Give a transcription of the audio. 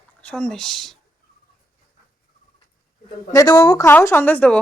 সন্দেশ। বাবু খাও, সন্দেশ দেবো।